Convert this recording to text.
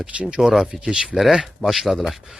için coğrafi keşiflere başladılar.